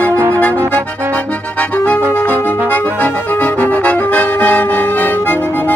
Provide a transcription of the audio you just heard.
(no speech)